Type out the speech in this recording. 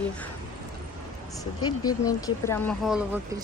Сидить бідненький, прямо голову.